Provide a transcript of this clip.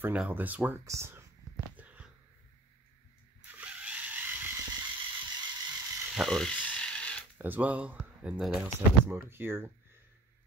For now, this works. That works as well. And then I also have this motor here.